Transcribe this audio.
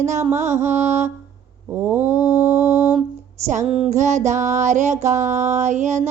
നമഃ. ഓം ശംഖധാരകായ.